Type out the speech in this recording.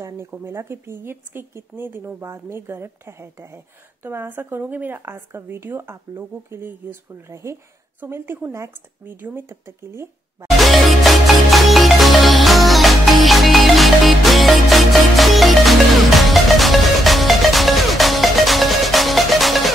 जानने को मिला कि पीरियड्स के कितने दिनों बाद में गर्भ ठहरता है। तो मैं आशा करूँगी मेरा आज का वीडियो आप लोगों के लिए यूज़फुल रहे। सो मिलती हूँ नेक्स्ट वीडियो में, तब तक के लिए बाय।